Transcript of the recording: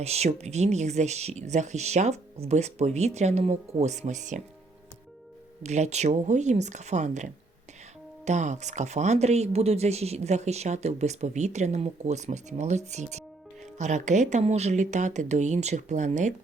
Щоб він їх захищав в безповітряному космосі. Для чого їм скафандри? Так, скафандри їх будуть захищати в безповітряному космосі. Молодці. Ракета може літати до інших планет.